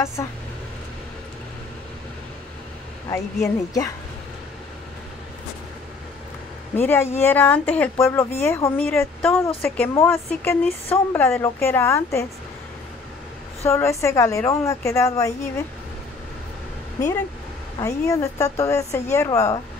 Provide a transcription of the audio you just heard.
Casa. Ahí viene ya. Mire, allí era antes el pueblo viejo, mire, todo se quemó, así que ni sombra de lo que era antes. Solo ese galerón ha quedado allí, ¿ve? Miren, ahí donde está todo ese hierro.